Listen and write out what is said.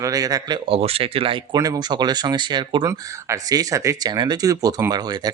লেগে থাকলে অবশ্যই একটি লাইক করুন এবং সকলের সঙ্গে শেয়ার করুন। আর সেই সাথে চ্যানেলে যদি প্রথমবার হয়ে থাকে।